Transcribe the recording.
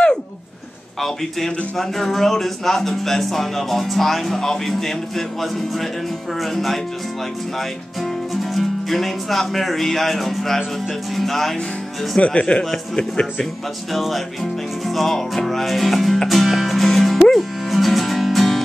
I'll be damned if Thunder Road is not the best song of all time. I'll be damned if it wasn't written for a night just like tonight. Your name's not Mary, I don't drive a 59. This night is less than perfect, but still everything's alright. Woo!